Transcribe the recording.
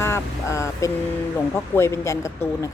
าพเป็นหลวงพ่อกวยเป็นยันการ์ตูนนะ